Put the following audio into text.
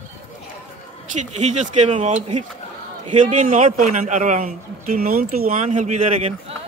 He just came along. He'll be in North Point at around to noon to 1. He'll be there again.